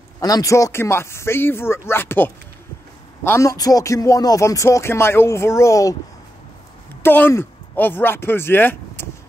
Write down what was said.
And I'm talking my favourite rapper. I'm not talking one of, I'm talking my overall don of rappers, yeah?